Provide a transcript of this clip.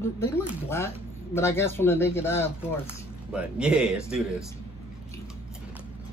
They look black, but I guess from the naked eye, of course. But yeah, let's do this.